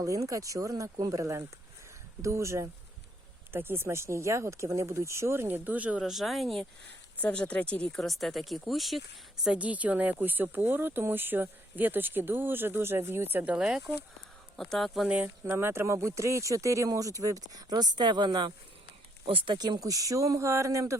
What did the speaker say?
Малинка чорна Кумберленд. Дуже такі смачні ягодки, вони будуть чорні, дуже урожайні. Це вже третій рік росте такий кущик. Садіть його на якусь опору, тому що віточки дуже-дуже в'ються далеко. Отак вони на метр, мабуть, 3-4 можуть вибити. Росте вона ось таким кущом гарним.